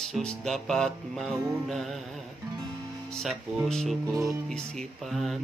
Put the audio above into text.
Jesus dapat mauna sa puso ko't isipan.